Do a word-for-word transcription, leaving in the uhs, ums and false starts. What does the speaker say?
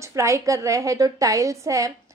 Fry कर रहे हैं तो टाइल्स है।